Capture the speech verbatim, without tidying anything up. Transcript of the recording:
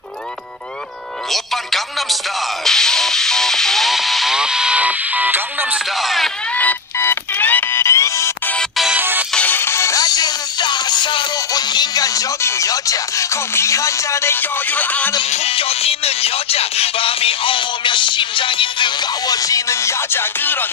오빤 강남스타일. 강남스타일. 낮에는 따사로운 인간적인 여자, 커피 한 잔에 여유를 아는 품격 있는 여자, 밤이 오면 심장이 뜨거워지는 여자, 그런.